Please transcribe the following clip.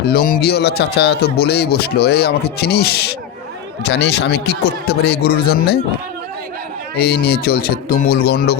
লুঙ্গিওয়ালা চাচা তো বলেই বসলো, এই আমাকে চিনিস, জানিস আমি কি করতে পারি এই গরুর জন্যে? এই নিয়ে চলছে তুমুল গণ্ডগোল।